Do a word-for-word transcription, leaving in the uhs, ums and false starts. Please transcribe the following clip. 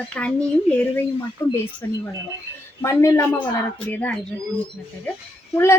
தண்ணியும் எருவையும் மட்டும் பேஸ் பண்ணி வளரும். மண் இல்லாமல் வளரக்கூடியது ஹைட்ரோபோனிக் மெத்தடு. உள்ள.